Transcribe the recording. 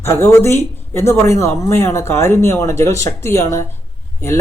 ഭഗവതി എന്ന് പറയുന്നത് അമ്മയാണ്, കാരുണ്യമാണ്, ജഗൽ ശക്തിയാണ്.